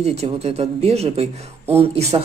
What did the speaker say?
Видите, вот этот бежевый, он и